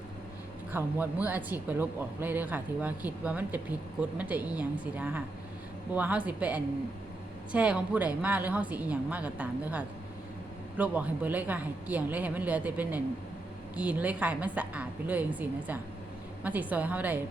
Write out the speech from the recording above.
เข้าหมวดมืออาชีพไปลบออกเลยเด้อค่ะ ที่ว่าคิดว่ามันจะผิดกฎ มันจะอิหยังซี้นะค่ะ บ่ว่าเฮาสิไปแชร์ของผู้ใดมา หรือเฮาสิอิหยังมาก็ตามเด้อค่ะ ลบออกให้เบิดเลยค่ะ ให้เกลี้ยงเลย ให้มันเหลือแต่เป็นกรีนเลยค่ะ ให้มันสะอาดไปเลยจั่งซี้นะจ๊ะ มันสิซ่อยเฮาได้